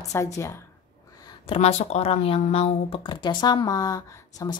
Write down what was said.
Saja. Termasuk orang yang mau bekerja sama, sama.